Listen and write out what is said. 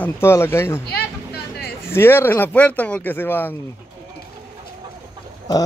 Todas las gallinas. Cierren la puerta porque se van.